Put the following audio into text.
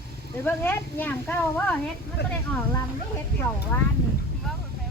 ไปเบิ่งเฮ็ดยามเก่าบ่เฮ็ดมันบ่ได้ออกลำได้เฮ็ดเผาว่านนี่